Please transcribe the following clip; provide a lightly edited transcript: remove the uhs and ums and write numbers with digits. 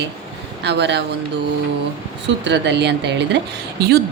ಅವರ ಒಂದು ಸೂತ್ರದಲ್ಲಿ ಅಂತ ಹೇಳಿದರೆ, ಯುದ್ಧ.